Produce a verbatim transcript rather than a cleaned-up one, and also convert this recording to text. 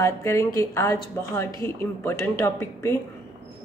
बात करेंगे आज बहुत ही इम्पोर्टेंट टॉपिक पे।